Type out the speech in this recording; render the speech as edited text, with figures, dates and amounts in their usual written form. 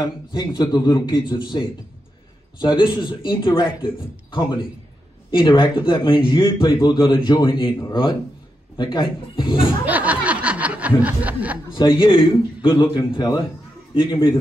Things that the little kids have said. So this is interactive comedy. Interactive, that means you people got to join in, all right? Okay? So you, good-looking fella, you can be the